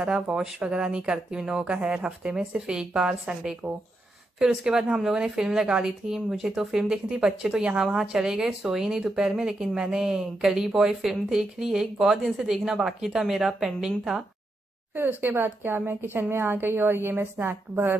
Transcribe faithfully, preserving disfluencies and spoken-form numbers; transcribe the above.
Wash वगैरह नहीं करती हूँ इन लोगों का हेयर हफ्ते में सिर्फ एक बार संडे को। फिर उसके बाद हम लोगों ने फ़िल्म लगा ली थी। मुझे तो फिल्म देखनी थी, बच्चे तो यहाँ वहाँ चले गए, सोए नहीं दोपहर में, लेकिन मैंने गली बॉय फिल्म देख ली एक, बहुत दिन से देखना बाकी था मेरा, पेंडिंग था। फिर उसके बाद क्या, मैं किचन में आ गई और ये मैं स्नैक भर।